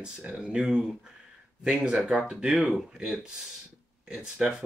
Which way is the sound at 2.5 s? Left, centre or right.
Centre.